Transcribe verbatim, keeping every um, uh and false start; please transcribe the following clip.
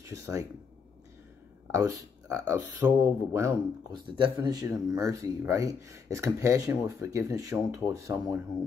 Just like, I was, I was so overwhelmed because the definition of mercy, right, is compassion with forgiveness shown towards someone who